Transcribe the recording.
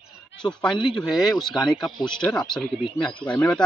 So finally जो है उस गाने का पोस्टर आप सभी के बीच में आ चुका है। मैं बता।